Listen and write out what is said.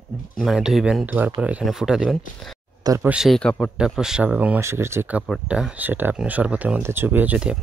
মানে ধুইবেন, ধোয়ার পর এখানে ফুটা দিবেন। তারপর সেই কাপড়টা, প্রস্রাব এবং মাসিকের যে কাপড়টা, সেটা আপনি শরবতের মধ্যে চুবিয়ে যদি আপনি